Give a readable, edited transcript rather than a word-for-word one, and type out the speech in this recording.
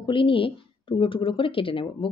Broccoli নিয়ে টুকরো টুকরো করে কেটে নেব।